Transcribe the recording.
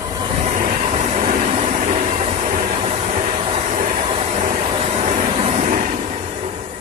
(no speech)